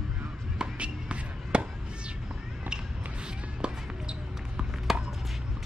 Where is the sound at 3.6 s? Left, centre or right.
Right.